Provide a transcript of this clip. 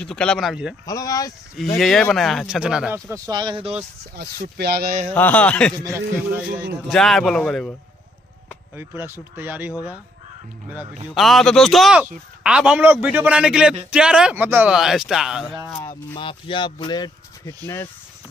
तू कला बना रे। हेलो गाइस, ये बनाया है छचना। आपका स्वागत है दोस्त, आज शूट पे आ गए हैं। हाँ। मेरा कैमरा इधर जा बोलो बोले। अभी पूरा शूट तैयारी होगा मेरा वीडियो। हाँ तो दोस्तों अब हम लोग वीडियो बनाने के लिए तैयार है, मतलब स्टार मेरा mafia bullet fitness.